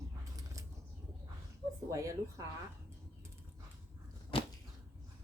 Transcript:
สวยอะลูกค้า